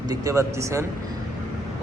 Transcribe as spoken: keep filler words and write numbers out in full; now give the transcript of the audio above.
দেখতে পাচ্ছেন।